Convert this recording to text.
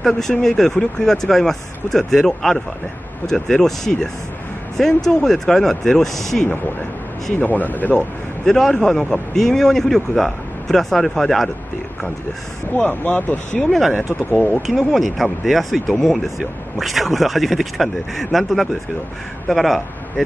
全く一緒に見えるけど浮力が違います。こっちが 0α ね。こっちが 0C です。船長法で使われるのは 0C の方ね。C の方なんだけど、0α の方が微妙に浮力がプラスアルファであるっていう感じです。ここは、まあ、あと潮目がね、ちょっとこう、沖の方に多分出やすいと思うんですよ。まあ、来たこと初めて来たんで、なんとなくですけど。だから、